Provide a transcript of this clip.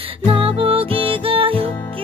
나 보기가.